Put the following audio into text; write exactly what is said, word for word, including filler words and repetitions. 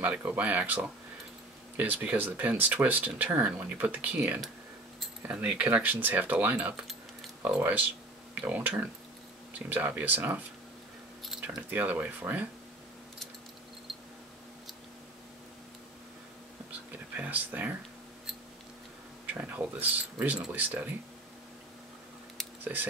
Medeco biaxial is because the pins twist and turn when you put the key in, and the connections have to line up, otherwise it won't turn. Seems obvious enough. Turn it the other way for you. Oops, get it past there. Trying to hold this reasonably steady. As I say,